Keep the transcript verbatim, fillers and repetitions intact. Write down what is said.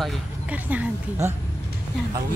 Lagi. Karena nanti. Hah? Aku.